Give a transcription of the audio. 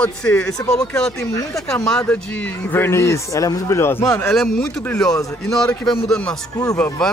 Pode ser. Você falou que ela tem muita camada de verniz. Ela é muito brilhosa. Mano, ela é muito brilhosa. E na hora que vai mudando nas curvas, vai